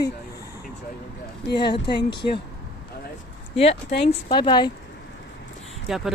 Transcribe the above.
Enjoy your garden. Yeah, thank you. All right. Yeah, thanks. Bye bye. Ja, pa.